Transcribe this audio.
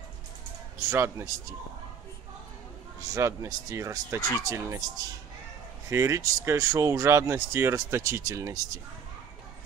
Жадности. Жадности и расточительности. Феерическое шоу жадности и расточительности.